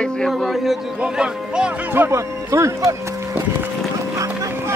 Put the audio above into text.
Right here, just 1 bucket, 2 bucket, 3.